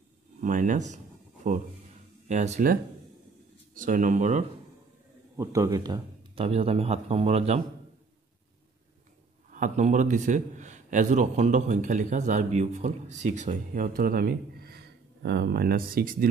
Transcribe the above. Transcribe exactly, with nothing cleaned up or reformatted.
Minus four এয়া আছিলে ছয় নম্বৰৰ উত্তৰকেইটা তাৰপিছত আমি সাত নম্বৰত যাম সাত নম্বৰত দিছে এযোৰ অখণ্ড সংখ্যা লিখা যাৰ বিয়োগফল ছিক্স হয় সেই উত্তৰত আমি মাইনাছ ছিক্স দিলোঁ।